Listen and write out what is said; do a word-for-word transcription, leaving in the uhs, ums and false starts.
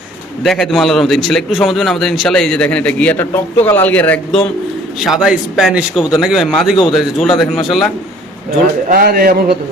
দেখাই তুমি আল্লাহর রহমতে ইনশাল্লাহ। একটু সময় দেবেন আমাদের ইনশাল্লাহ। এই যে দেখেন, এটা গিয়ারটা টকটকা লাল গিয়ার, একদম সাদা স্প্যানিশ কবুতর নাকি ভাই? মাদি কবুতর। এই যে জোলটা দেখেন মাশাল্লাহ, জোল। আরে এমন কথা।